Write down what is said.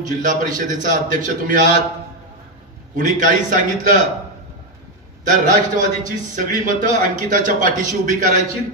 जिल्हा परिषदेचा अध्यक्ष तुम्ही आहात, कुणी काही सांगितलं तर राष्ट्रवादीची सगळी मतं अंकिताच्या पाठीशी उभी करायची.